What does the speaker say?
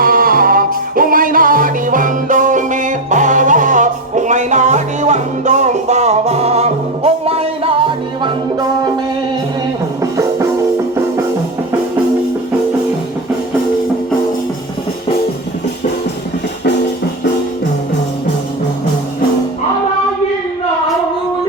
உமை நாடி வந்தோமே பாவா, உமை நாடி வந்தோம் பாவா, உமை நாடி வந்தோமே.